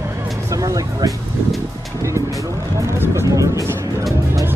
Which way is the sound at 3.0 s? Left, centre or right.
Right.